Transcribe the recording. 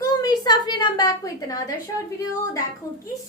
It's Afrin, I'm back with another short video. দেখো কি।